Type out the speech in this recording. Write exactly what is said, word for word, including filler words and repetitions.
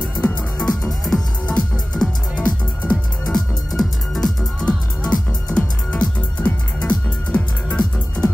(no speech)